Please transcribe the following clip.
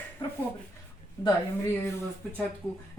Про коврик. Да, я мріяла спочатку.